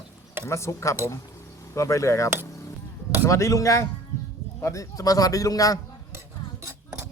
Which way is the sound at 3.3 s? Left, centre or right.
Left.